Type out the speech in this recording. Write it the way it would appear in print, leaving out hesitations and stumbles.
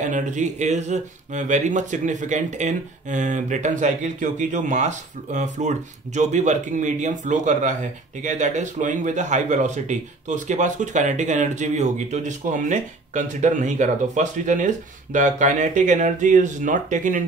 Energy is very much significant in Brayton cycle, क्योंकि जो मास fluid जो भी working medium flow कर रहा है, ठीक है, that is flowing with high velocity, तो उसके पास कुछ काइनेटिक एनर्जी भी होगी, तो जिसको हमने कंसिडर नहीं करा। तो first reason is the kinetic energy is not taken.